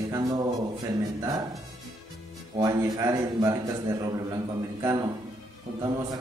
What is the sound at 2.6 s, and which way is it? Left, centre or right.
A man's voice, centre.